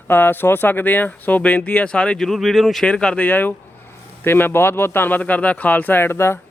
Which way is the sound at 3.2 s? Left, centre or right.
Left.